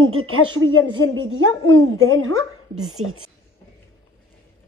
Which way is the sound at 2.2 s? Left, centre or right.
Right.